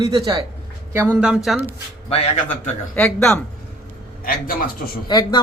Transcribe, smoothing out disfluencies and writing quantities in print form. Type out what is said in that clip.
নিতে চায় কেমন দাম চান? ভাই 1000 টাকা। একদম? একদম 800। একদম।